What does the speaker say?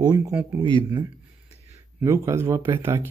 Ou inconcluído, né? No meu caso, vou apertar aqui.